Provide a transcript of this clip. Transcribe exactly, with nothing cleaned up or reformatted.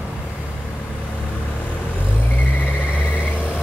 (no speech)